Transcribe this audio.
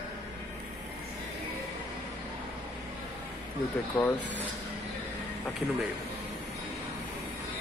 E o T-Cross aqui no meio.